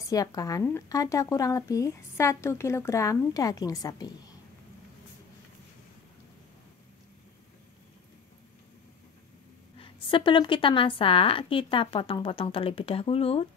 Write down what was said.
Siapkan ada kurang lebih 1 kg daging sapi. Sebelum kita masak, kita potong-potong terlebih dahulu.